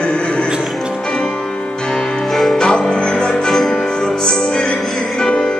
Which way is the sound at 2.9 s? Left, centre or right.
Centre.